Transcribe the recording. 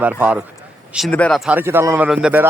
Ömer Faruk. Şimdi Berat hareket alanı var önünde Berat.